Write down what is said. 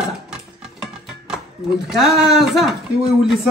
ولد كازا. ايوا يولي.